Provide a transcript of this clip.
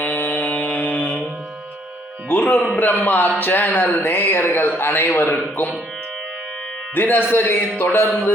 குருர் Brahma channel நேயர்கள் அனைவருக்கும் தினசரி தொடர்ந்து